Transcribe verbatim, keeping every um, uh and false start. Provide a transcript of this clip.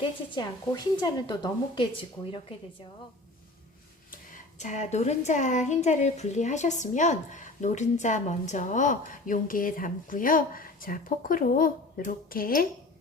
깨지지 않고 흰자는 또 너무 깨지고 이렇게 되죠. 자, 노른자, 흰자를 분리하셨으면 노른자 먼저 용기에 담고요. 자, 포크로 이렇게.